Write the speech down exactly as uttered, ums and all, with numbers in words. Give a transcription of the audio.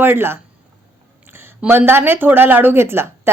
आवडला. मंदारने थोडा लाडू घेतला.